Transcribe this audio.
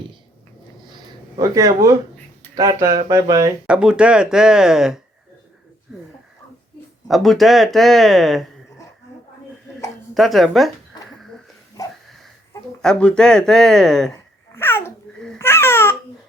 ওকে Abu, tata, bye bye. Abu tata, Abu tata, tata আব্বা, Abu tata.